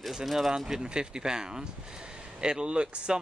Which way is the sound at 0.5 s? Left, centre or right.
Centre.